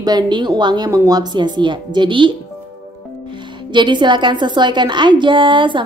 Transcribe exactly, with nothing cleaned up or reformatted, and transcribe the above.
Dibanding uangnya menguap sia-sia. Jadi jadi silakan sesuaikan aja sama.